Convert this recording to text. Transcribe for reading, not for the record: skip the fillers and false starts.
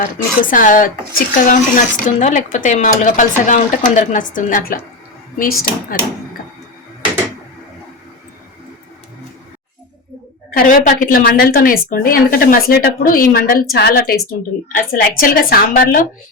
మీకు చిక్కగా ఉంటే నచ్చుతుందో లేకపోతే మామూలుగా పలసగా ఉంటే కొందరికి నచ్చుతుంది, అట్లా మీ ఇష్టం అది. కరివేపాకు ఇట్లా మండలతోనే వేసుకోండి, ఎందుకంటే మసిలేటప్పుడు ఈ మండలు చాలా టేస్ట్ ఉంటుంది. అసలు యాక్చువల్గా సాంబార్లో